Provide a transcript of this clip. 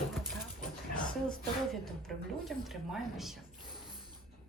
Отак от. Сил, здоров'я добрим людям, тримаємося.